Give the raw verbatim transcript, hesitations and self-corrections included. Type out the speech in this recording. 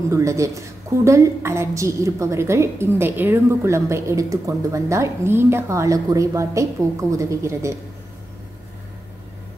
கொண்டுள்ளது. குடல் அலர்ஜி இருப்பவர்கள் இந்த எலும்பு குழம்பை எடுத்துக்கொண்டு வந்தால் நீண்ட கால குறைபாட்டை போக்க உதவுகிறது.